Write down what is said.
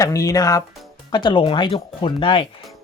จากนี้นะครับ ก็จะลงให้ทุกคนได้